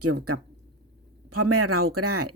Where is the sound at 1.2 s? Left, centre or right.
Right.